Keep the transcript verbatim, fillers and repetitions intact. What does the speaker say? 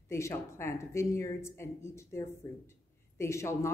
They shall plant vineyards and eat their fruit. They shall not.